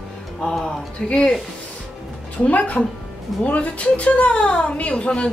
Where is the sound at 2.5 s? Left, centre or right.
Left.